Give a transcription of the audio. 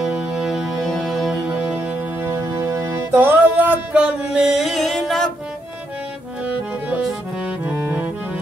تو و کمی نہ۔